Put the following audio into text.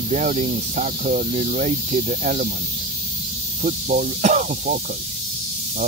Varying soccer-related elements, football focus.